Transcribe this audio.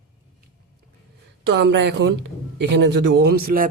তো আমরা এখন এখানে যদি ওহমস ল।